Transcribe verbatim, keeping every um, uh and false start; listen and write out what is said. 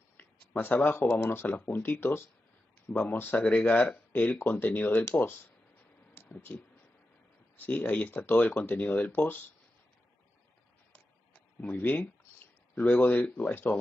Más abajo, vámonos a los puntitos. Vamos a agregar el contenido del post. Aquí. ¿Sí? Ahí está todo el contenido del post. Muy bien. Luego de esto.